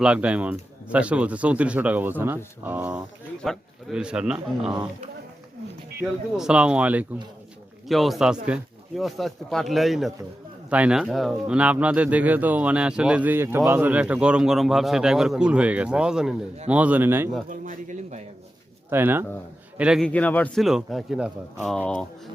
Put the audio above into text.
Black diamond 400 বলছে, 3400 টাকা বলছে না? ও, বেলসার না? আসসালামু আলাইকুম, কি অবস্থা আজকে? কি অবস্থা আজকে পাটলেই না তো। তাই না? মানে আপনাদের দেখে তো মানে আসলে যে একটা বাজারে একটা গরম গরম ভাব, সেটা একবার কুল হয়ে গেছে। মহাজনই নেই। মহাজনই নাই, তাই না? এটা কি কেনা পাট ছিল? হ্যাঁ, কিনা পাট। ও।